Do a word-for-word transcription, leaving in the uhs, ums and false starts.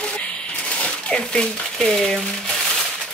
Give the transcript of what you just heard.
En fin, que...